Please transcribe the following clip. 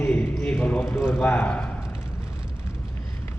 ที่เคารพด้วยว่า